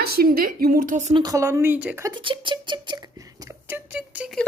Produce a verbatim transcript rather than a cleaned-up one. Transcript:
Şimdi yumurtasının kalanını yiyecek. Hadi çık çık çık çık. Çık çık çık çık.